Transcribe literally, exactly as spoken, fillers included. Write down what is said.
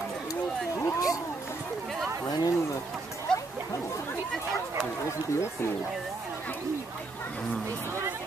Oops. Ran into the tunnel. It wasn't the opening. Mm.